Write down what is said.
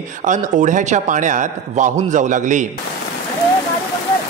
अन ओढ्याच्या पाण्यात वाहून जाऊ लागली.